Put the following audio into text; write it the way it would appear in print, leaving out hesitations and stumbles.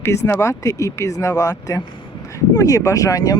Пізнавати і пізнавати. Ну, є бажання.